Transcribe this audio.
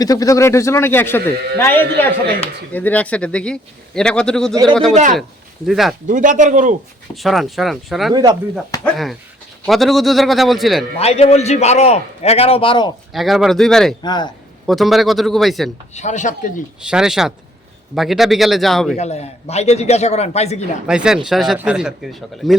পৃথক পৃথক রেট হয়েছিল নাকি একসাথে? না, এই দুটো একসাথে। এদের একসাথে। দেখি এটা কতটুকু দুধের কথা এটা দুই দাঁত। বলছিলেন? দুই দাঁত। দুই দাঁতের গরু। সরান সরান সরান। দুই দাঁত, দুই দাঁত। হ্যাঁ, কতটুকু দুধের কথা বলছিলেন? ভাইকে বলছি 12, 11, 12। 11 12 দুইবারে? হ্যাঁ। প্রথমবারে কতটুকু পাইছেন? 7.5 কেজি। 7.5। বাকিটা বিকালে যা হবে। বিকালে, হ্যাঁ। ভাইকে জিজ্ঞাসা করেন পাইছে কিনা। পাইছেন 7.5 কেজি? 7.5 কেজি সকালে।